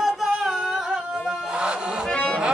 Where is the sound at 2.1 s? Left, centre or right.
Centre.